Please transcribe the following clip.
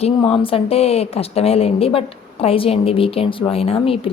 Working moms అంటే కష్టమే లేండి, బట్ ట్రై చేయండి వీకెండ్స్లో అయినా మీ.